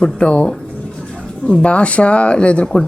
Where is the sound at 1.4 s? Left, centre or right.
Left.